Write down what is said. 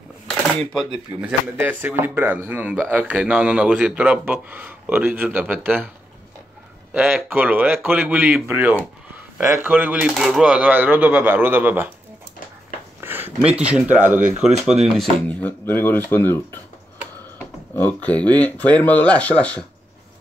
Spingi un po' di più, mi sembra di essere equilibrato, se no non va. Ok, no, no, no, così è troppo orizzontale, aspetta. Eccolo, ecco l'equilibrio. Ecco l'equilibrio, ruota, vai, ruota papà, ruota papà. Metti centrato che corrisponde ai disegni, dove corrisponde tutto. Ok, qui, fermo, lascia, lascia.